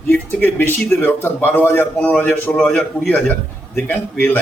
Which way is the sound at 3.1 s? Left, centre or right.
Left.